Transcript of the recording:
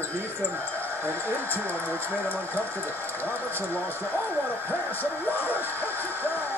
Underneath him and into him, which made him uncomfortable. Robinson lost it. Oh, what a pass! And Wallace puts it down.